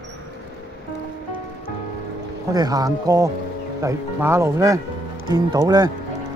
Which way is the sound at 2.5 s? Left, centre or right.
Centre.